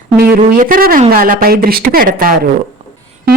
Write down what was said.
మీరు ఇతర రంగాలపై దృష్టి పెడతారు.